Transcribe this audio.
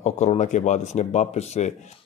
और कोरोना के बाद इसने वापस से।